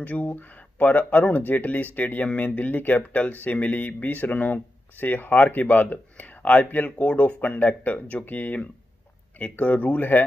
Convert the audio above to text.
संजू पर अरुण जेटली स्टेडियम में दिल्ली कैपिटल से मिली 20 रनों से हार के बाद IPL code of conduct, जो कि एक रूल है।